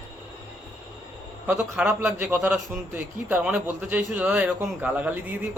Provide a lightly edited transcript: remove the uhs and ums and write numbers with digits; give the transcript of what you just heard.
হয়তো খারাপ লাগছে কথাটা শুনতে, কি তার মানে বলতে চাইছো দাদা এরকম গালাগালি দিয়ে দিয়ে?